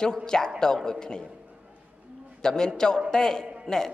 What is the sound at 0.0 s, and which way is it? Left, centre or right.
Speech, centre.